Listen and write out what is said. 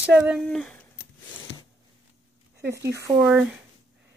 7, 54.